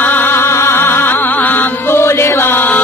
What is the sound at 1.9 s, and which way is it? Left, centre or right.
Chant, left.